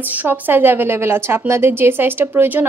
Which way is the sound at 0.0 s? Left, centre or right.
Right.